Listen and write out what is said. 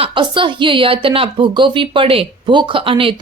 અસહ્ય યાતના ભોગવવી પડે. ભૂખ અને